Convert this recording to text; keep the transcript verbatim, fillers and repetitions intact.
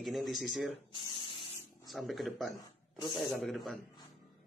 Gini disisir sampai ke depan. Terus aja sampai ke depan.